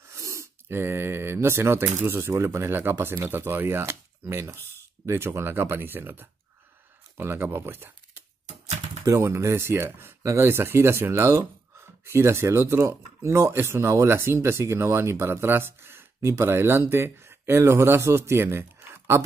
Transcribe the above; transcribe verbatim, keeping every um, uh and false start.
Eh, no se nota, incluso si vos le pones la capa se nota todavía menos. De hecho, con la capa ni se nota. Con la capa puesta. Pero bueno, les decía, la cabeza gira hacia un lado, gira hacia el otro. No es una bola simple, así que no va ni para atrás ni para adelante. En los brazos tiene